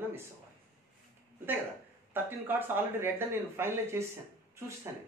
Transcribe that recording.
Miss అవ్వాలి, అంతే కదా. 13 cards already red అని నేను ఫైనలైజ్ చేసాను, చూస్తాను.